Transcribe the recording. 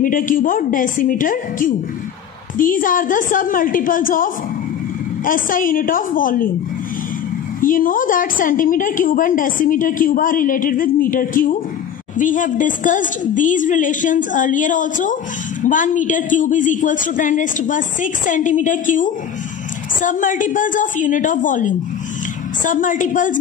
Cube or decimeter cube. These are the submultiples of SI unit of volume. You know that centimeter cube and decimeter cube are related with meter cube. We have discussed these relations earlier also. 1 meter cube is equals to 10 raised to power 6 centimeter cube. Submultiples of unit of volume. Submultiples.